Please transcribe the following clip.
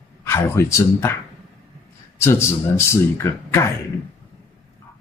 还会增大，这只能是一个概率。